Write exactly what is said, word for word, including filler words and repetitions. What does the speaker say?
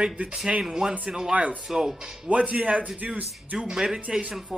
Break the chain once in a while. So what you have to do is do meditation for.